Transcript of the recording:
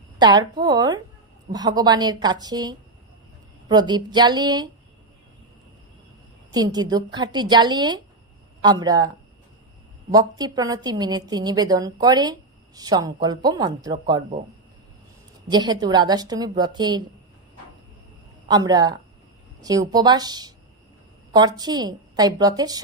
তারপর ভগবানের কাছে প্রদীপ জ্বালিয়ে, তিনটি ধূপকাঠি জ্বালিয়ে আমরা ভক্তি প্রণতি মিনতি নিবেদন করে সংকল্প মন্ত্র করব। যেহেতু রাধাষ্টমী ব্রতের আমরা যে উপবাস করছি, তাই ব্রতের।